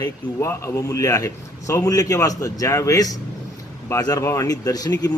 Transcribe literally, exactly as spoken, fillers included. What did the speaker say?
किंवा अवमूल्य आहे. स्वमूल्य केव्हा असतं? ज्यावेळेस बाजारभाव आणि दर्शनी किंमत.